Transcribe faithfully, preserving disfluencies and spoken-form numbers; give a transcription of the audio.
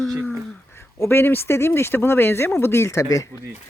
Çiçektir. O benim istediğim de işte buna benziyor ama bu değil tabii. Evet, bu değil.